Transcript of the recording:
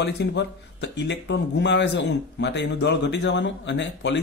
Polythene પર, તો electron ગુમાવે છે ઊન, માટે એનું દળ ઘટી જવાનું અને.